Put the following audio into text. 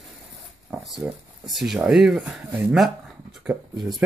Alors, si j'arrive à une main, en tout cas, j'espère.